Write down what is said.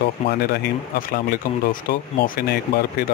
रहमानिर्रहीम। अस्सलाम वालेकुम दोस्तों, मोहसिन ने एक बार फिर।